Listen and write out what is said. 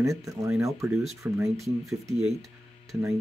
Unit that Lionel produced from 1958 to